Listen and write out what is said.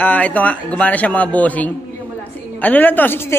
Ito nga, gumana siya mga bossing. Ano lang to, 60.